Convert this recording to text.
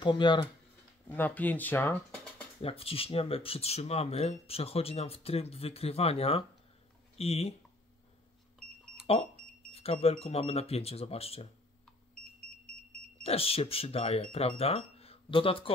Pomiar napięcia, jak wciśniemy, przytrzymamy, przechodzi nam w tryb wykrywania i o, w kabelku mamy napięcie, zobaczcie. Też się przydaje, prawda? Dodatkowo.